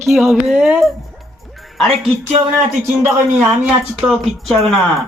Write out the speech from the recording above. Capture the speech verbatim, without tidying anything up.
কি হবে? আরে কিচ্ছু হবে না, তুই চিন্তা করিনি, আমি আছি তো, কিচ্ছু হবে না।